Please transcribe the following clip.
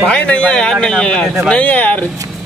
भाई नहीं है यार, नहीं है यार, नहीं है यार।